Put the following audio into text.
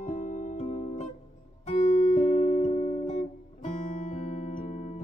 (no speech)